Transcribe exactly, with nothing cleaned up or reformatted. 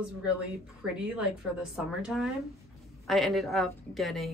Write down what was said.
It was really pretty, like for the summertime. I ended up getting